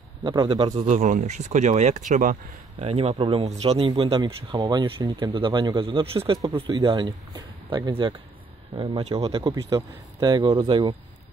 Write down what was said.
Naprawdę bardzo zadowolony. Wszystko działa jak trzeba, nie ma problemów z żadnymi błędami przy hamowaniu silnikiem, dodawaniu gazu. No wszystko jest po prostu idealnie. Tak więc jak macie ochotę kupić, to tego rodzaju